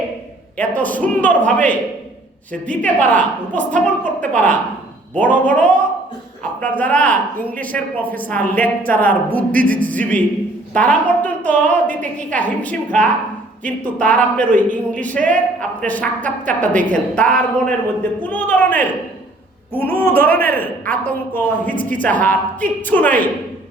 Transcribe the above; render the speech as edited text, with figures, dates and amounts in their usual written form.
এত সুন্দরভাবে সে দিতে পারা, উপস্থাপন করতে পারা, বড় বড় আপনার যারা ইংলিশের প্রফেসর, লেকচারার, বুদ্ধিজীবী, তারা পর্যন্ত দিতে কি হিমশিম খা, কিন্তু তার আপনার ওই ইংলিশের আপনি সাক্ষাৎকারটা দেখেন, তার মনের মধ্যে কোনো ধরনের আতঙ্ক, হিচকিচাহাট কিচ্ছু নাই।